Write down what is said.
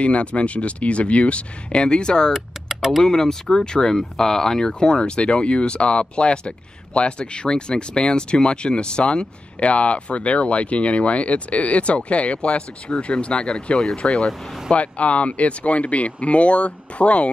Not to mention just ease of use. And these are aluminum screw trim on your corners. They don't use plastic. Plastic shrinks and expands too much in the sun, for their liking anyway. It's okay. A plastic screw trim's not going to kill your trailer, but it's going to be more prone.